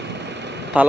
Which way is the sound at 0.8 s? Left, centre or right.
Centre.